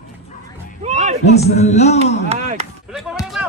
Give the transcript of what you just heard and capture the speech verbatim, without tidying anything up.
It's long.